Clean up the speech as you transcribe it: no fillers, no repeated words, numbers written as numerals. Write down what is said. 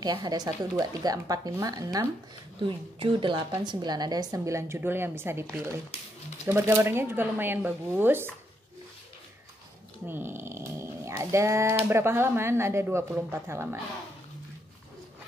Ya, ada 1, 2, 3, 4, 5, 6, 7, 8, 9. Ada 9 judul yang bisa dipilih. Gambar-gambarnya juga lumayan bagus. Nih, ada berapa halaman? Ada 24 halaman.